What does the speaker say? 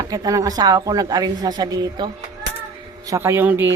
Kita ng asawa ko nag-arrange na sa dito. Saka yung dito.